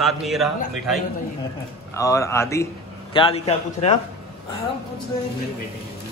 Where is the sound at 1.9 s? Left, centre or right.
Centre.